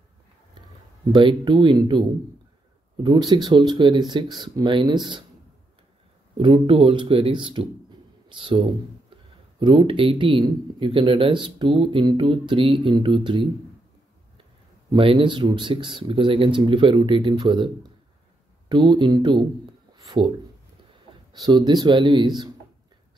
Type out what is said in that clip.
By 2 into root 6 whole square is 6 minus root 2 whole square is 2. So root 18 you can write as 2 into 3 into 3 minus root 6, because I can simplify root 18 further, 2 into 4. So this value is